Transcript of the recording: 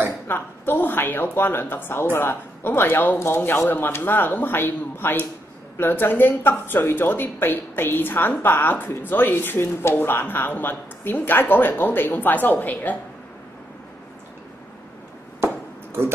嗱，都係有關梁特首噶啦。咁啊有網友就問啦，咁係唔係梁振英得罪咗啲地產霸權，所以寸步難行？問點解港人港地咁快收皮咧？佢。